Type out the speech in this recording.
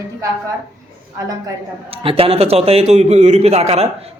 आकार, अलंकारित आकार. आणि त्यानंतर चौथा येतो विरूपित आकार आहे.